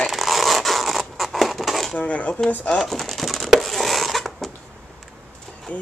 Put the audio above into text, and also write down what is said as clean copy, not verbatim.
So we're going to open this up.